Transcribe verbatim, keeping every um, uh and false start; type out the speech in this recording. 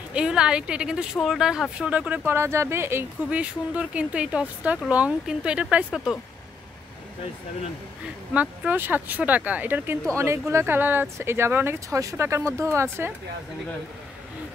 এই হলো আরেকটা, এটা কিন্তু shoulder half shoulder করে পরা যাবে। এই খুবই সুন্দর কিন্তু এই টপসটা, লং কিন্তু। এটার প্রাইস কত? মাত্র সাতশো টাকা। এটার কিন্তু অনেকগুলো কালার আছে। এই যে আবার অনেক ছয়শো টাকার মধ্যেও আছে।